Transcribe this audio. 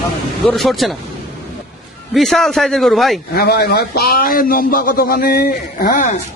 গরু সরছে না, বিশাল সাইজের গরু ভাই। হ্যাঁ ভাই, ভাই পায়ে লম্বা কতখানি। হ্যাঁ।